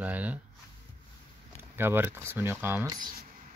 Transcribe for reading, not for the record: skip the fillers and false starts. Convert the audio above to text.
Gabarit qismini yoqamiz.